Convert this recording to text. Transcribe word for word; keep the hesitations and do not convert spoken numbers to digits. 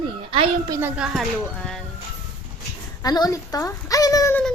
Ay, yung pinaghahaluan. Ano ulit to? Ay, no, no, no, no.